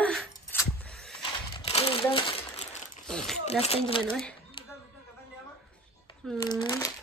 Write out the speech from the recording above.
Ekdom. Last time ᱱᱚᱜᱼᱚᱭ᱾